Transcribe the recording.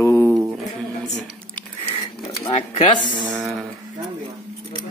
Nagas.